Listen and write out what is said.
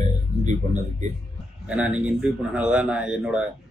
Interview பண்ணதுக்கு. ஏன்னா நீங்கள் இன்டர்வியூ பண்ணனால தான் நான் என்னோட